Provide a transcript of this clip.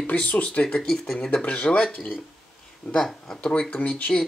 Присутствие каких-то недоброжелателей, да, тройка мечей.